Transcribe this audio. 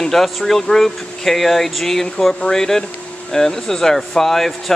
Industrial Group, KIG Incorporated, and this is our 5-ton.